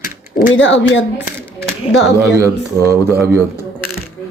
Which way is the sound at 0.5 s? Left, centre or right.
Left.